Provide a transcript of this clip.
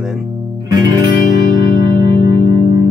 Then.